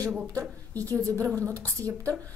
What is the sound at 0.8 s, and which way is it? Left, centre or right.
A woman's voice, right.